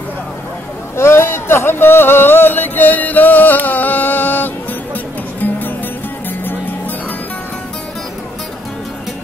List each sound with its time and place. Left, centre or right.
0.9 s music: left